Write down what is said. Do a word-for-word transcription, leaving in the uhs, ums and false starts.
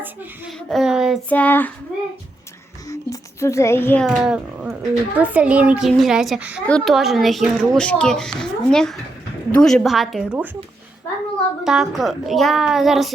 Е, Це тут є е, пластилін, який в них грається. Тут теж в них игрушки. В них дуже багато игрушок. Так, я зараз.